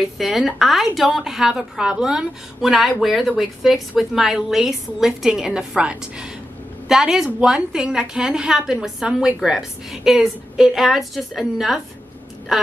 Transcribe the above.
Thin. I don't have a problem when I wear the WigFix with my lace lifting in the front. That is one thing that can happen with some wig grips, is it adds just enough.